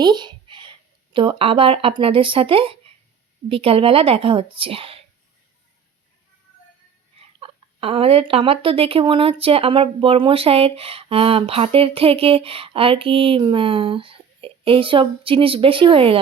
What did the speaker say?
তো আবার আপনাদের সাথে বিকালবেলা দেখা হচ্ছে। আমার তো দেখে মনে হচ্ছে আমার বরমশাইয়ের ভাতের থেকে আর কি এইসব জিনিস বেশি হয়ে গেল।